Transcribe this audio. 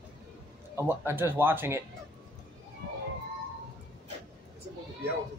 I'm just watching it. It's supposed to be out.